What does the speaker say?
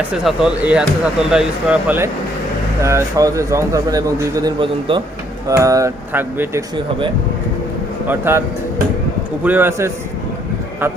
SS হাতল, এই SS হাতলটা use করার ফলে সহজে জং ধরবে না এবং দীর্ঘদিন পর্যন্ত থাকবে, টেকসই হবে। অর্থাৎ উপরেও এসএস।